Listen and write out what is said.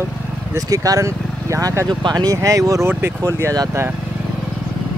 जिसके कारण यहाँ का जो पानी है वो रोड पे खोल दिया जाता है।